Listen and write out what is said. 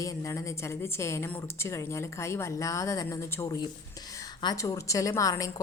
എന്താണെന്ന് വെച്ചാൽ ഇത് ചേന മുറിച്ച് കഴിഞ്ഞാൽ കൈ വല്ലാതെ തന്നെ ഒന്ന് ചൊറിയും. ആ ചൊറിച്ചൽ മാറണമെങ്കിൽ.